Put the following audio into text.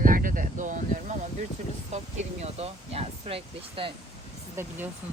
De dolanıyorum ama bir türlü stok girmiyordu. Yani sürekli işte siz de biliyorsunuz.